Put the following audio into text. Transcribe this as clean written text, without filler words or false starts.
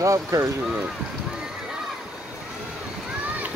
Up, Kirsten.